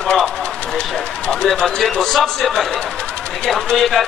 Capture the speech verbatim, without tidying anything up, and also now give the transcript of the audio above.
बड़ा अपने बच्चे को सबसे पहले देखिए, हम तो ये कहते।